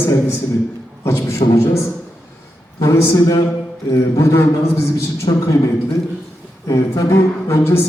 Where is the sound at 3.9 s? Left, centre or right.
Left.